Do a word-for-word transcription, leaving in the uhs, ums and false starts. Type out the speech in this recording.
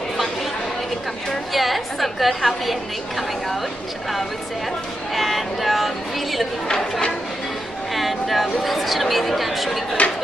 Funky, you can come here. Yes, I've got Happy Ending coming out uh, with Saif, and uh, really looking forward to it. And uh, we've had such an amazing time shooting for it.